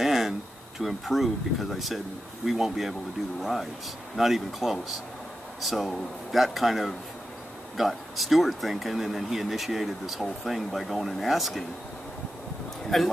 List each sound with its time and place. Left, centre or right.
0.0 s a sound: centre
0.7 s speech: centre
4.2 s speech: centre
12.9 s speech: centre